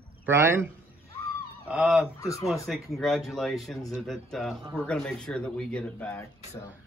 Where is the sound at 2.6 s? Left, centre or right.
Centre.